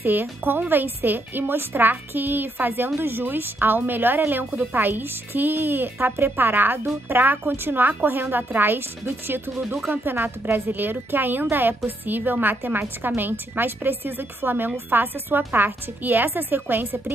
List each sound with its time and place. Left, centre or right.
0.0 s a woman's voice: right